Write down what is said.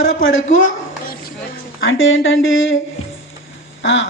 పడకు అంటే ఏంటండి?